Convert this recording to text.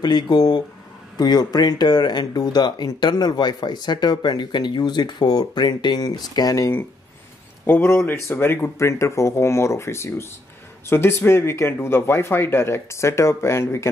Go to your printer and do the internal Wi-Fi setup, and you can use it for printing, scanning. Overall, it's a very good printer for home or office use. So this way we can do the Wi-Fi Direct setup and we can